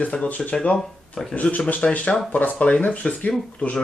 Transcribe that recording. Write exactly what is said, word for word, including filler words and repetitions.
Dwudziestego trzeciego. Tak jest. Życzymy szczęścia po raz kolejny wszystkim, którzy